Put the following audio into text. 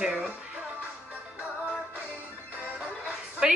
But